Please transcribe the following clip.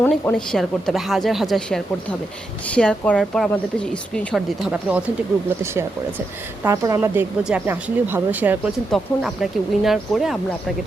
অনেক অনেক শেয়ার করতে হবে, হাজার হাজার শেয়ার করতে হবে। শেয়ার করার পর আমাদের পেজে স্ক্রিনশট দিতে হবে আপনি অথেন্টিক গ্রুপগুলোতে শেয়ার করেছেন। তারপর আমরা দেখব যে আপনি আসলেই ভালো শেয়ার করেছেন, তখন আপনাকে উইনার করে আমরা আপনাকে।